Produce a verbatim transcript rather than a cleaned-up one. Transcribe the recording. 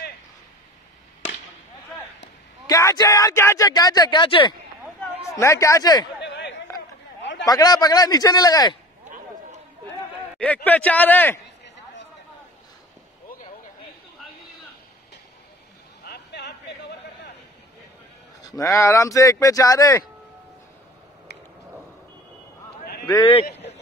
Catch है यार, catch है, कैच है, कैच है, नहीं कैच है, पकड़ा पकड़ा, नीचे नहीं लगाए। एक पे चार है। नहीं आराम से, एक पे चार है। देख।